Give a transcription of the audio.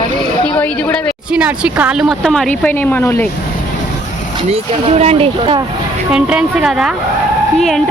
ఇగో ఇది కూడా వచ్చి నడిచి కాళ్ళు మొత్తం అరిగిపోయినాయి మనోళ్ళే. చూడండి, ఎంట్రన్స్ కదా ఈ.